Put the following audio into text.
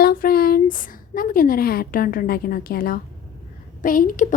Hello friends, നമുക്കിന്നൊരു hair toner ഉണ്ടാക്കി നോക്കിയാലോ. അപ്പോൾ എനിക്ക്